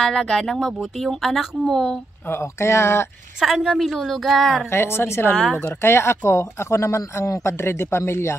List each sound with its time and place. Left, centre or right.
0.0 s a woman's voice: centre
2.4 s speech: left
3.3 s a woman's voice: centre
4.6 s speech: left